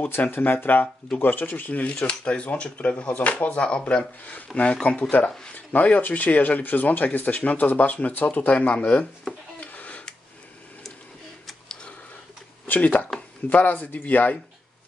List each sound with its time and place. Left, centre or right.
0.0 s speech: left
2.0 s speech: centre
4.2 s speech: left
9.6 s a sound: left
12.6 s a sound: left
13.5 s speech: left